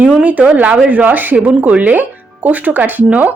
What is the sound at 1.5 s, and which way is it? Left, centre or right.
A woman's voice, right.